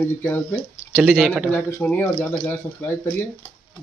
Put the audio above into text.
Music channel पे जल्दी जाइए फटाफट। जाके सुनिए और ज़्यादा से ज़्यादा सब्सक्राइब करिए।